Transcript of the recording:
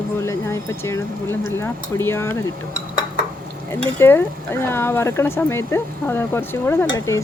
പോലെ ഞാനിപ്പോൾ ചെയ്യണത് പോലെ നല്ല പൊടിയാതെ കിട്ടും. എന്നിട്ട് വറുക്കണ സമയത്ത് അത് കുറച്ചും കൂടെ നല്ല ടേസ്റ്റ്.